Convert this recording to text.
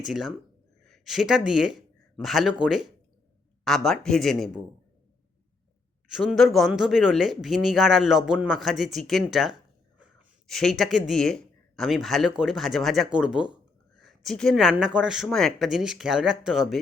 ছিলাম, সেটা দিয়ে ভালো করে আবার ভেজে নেব। সুন্দর গন্ধ বেরোলে ভিনিগার আর লবণ মাখা যে চিকেনটা, সেইটাকে দিয়ে আমি ভালো করে ভাজা ভাজা করব। চিকেন রান্না করার সময় একটা জিনিস খেয়াল রাখতে হবে।